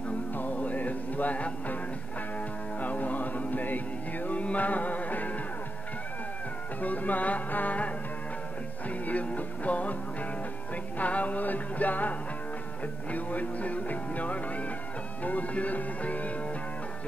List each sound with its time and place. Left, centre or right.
0.4 s music: left
2.8 s music: left
6.8 s music: left
11.0 s music: left